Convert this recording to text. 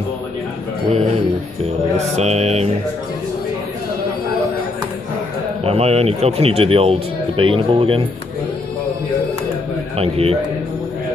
Will you feel the same? Am I only... Oh, can you do the Beanable again? Thank you.